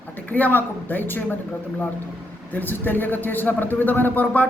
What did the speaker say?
అటు క్రియ మాకు దయచేయమని బ్రతిమలాడుతూ, తెలిసి తెలియక చేసిన ప్రతి విధమైన పొరపాటు.